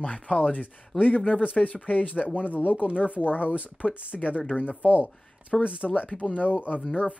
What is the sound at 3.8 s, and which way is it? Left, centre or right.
Speech, left.